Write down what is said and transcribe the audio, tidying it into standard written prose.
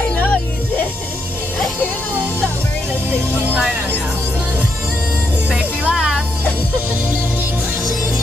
I know you did. You're the ones that worried us. I know, yeah. Safety last.